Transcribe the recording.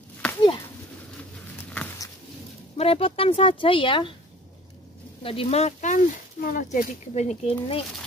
Ya, merepotkan saja ya, nggak dimakan malah jadi begini.